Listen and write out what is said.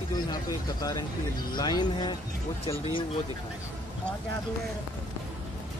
जो यहाँ पे कतारें की लाइन है वो चल रही है, वो दिखाएं।